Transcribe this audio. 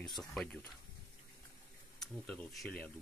Не совпадет. Вот эта вот щель, я думаю.